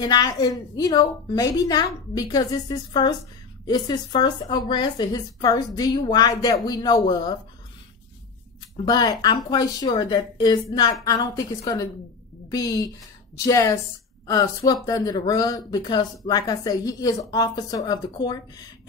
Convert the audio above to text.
And you know, maybe not, because it's his first arrest and his first DUI that we know of. But I'm quite sure that it's not, I don't think it's going to be just swept under the rug, because like I say, he is officer of the court.